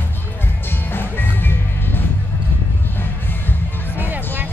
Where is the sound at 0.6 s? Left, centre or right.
Left.